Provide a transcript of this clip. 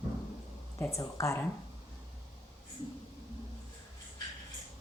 त्याचं कारण?